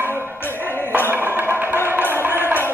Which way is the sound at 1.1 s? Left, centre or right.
Right.